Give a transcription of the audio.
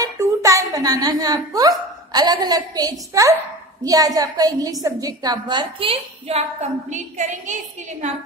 2 time बनाना है आपको अलग अलग पेज पर। ये आज आपका इंग्लिश सब्जेक्ट का वर्क है जो आप कंप्लीट करेंगे। इसके लिए मैं आपको